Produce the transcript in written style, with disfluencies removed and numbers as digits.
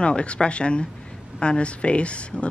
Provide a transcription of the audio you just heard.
Expression on his face.